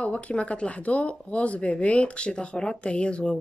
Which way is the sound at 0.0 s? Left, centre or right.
Left.